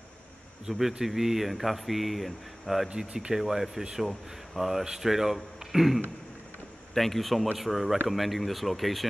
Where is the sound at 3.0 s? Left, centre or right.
Right.